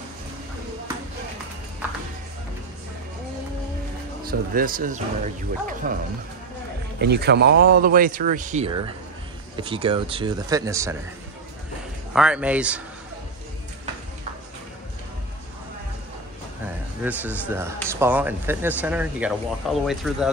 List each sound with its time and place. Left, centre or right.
4.2 s speech: right
7.0 s speech: right; by 11.0 s centre
12.1 s speech: centre
17.0 s speech: centre